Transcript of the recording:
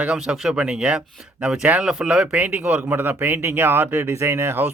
மறக்காம சப்ஸ்கிரைப் பண்ணிங்க. நம்ம சேனலில் ஃபுல்லாகவே பெயிண்டிங் ஒர்க் மட்டும் தான். Painting, art, design, house.